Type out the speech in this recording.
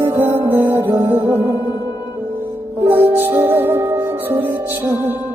비가 내려요. 나처럼 소리쳐.